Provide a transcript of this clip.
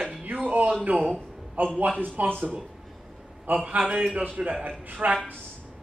You all know of what is possible, of having an industry that attracts.